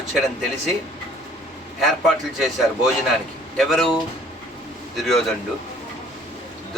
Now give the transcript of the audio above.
వచ్చాడని తెలిసి ఏర్పాట్లు చేశారు భోజనానికి. ఎవరు? దుర్యోధనుడు.